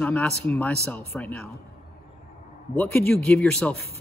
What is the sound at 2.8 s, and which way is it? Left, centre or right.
Speech, centre.